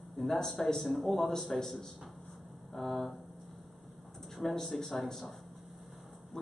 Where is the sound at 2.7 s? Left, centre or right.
Centre.